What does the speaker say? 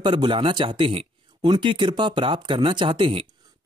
पर बुलाना चाहते हैं, उनकी कृपा प्राप्त करना चाहते हैं।